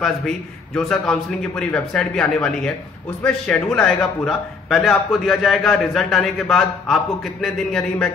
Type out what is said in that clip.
पास भी जोसा काउंसलिंग की पूरी वेबसाइट भी आने वाली है, उसमें शेड्यूल आएगा पूरा। पहले आपको दिया जाएगा, रिजल्ट आने के बाद आपको कितने दिन, यानी मैं